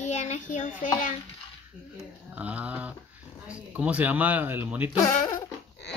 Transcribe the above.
Ana Geosfera. Ah, ¿cómo se llama el monito?